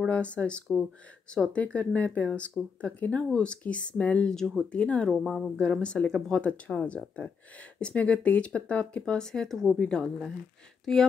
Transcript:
थोड़ा सा इसको सौते करना है प्याज को, ताकि ना वो उसकी स्मेल जो होती है ना, अरोमा, वो गरम मसाले का बहुत अच्छा आ जाता है। इसमें अगर तेज़ पत्ता आपके पास है तो वो भी डालना है। तो ये।